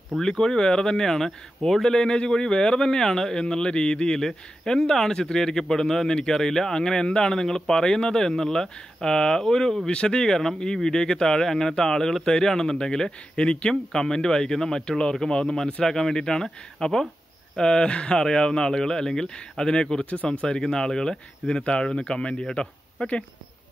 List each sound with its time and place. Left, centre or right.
0.2 s speech: centre